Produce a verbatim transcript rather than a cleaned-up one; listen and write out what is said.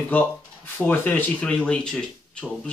We've got four thirty-three litre tubs.